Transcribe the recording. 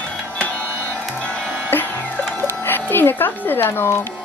いいね、カプセル。